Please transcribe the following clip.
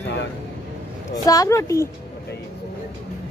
साग रोटी।